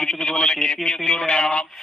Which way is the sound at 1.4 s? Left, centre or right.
Left.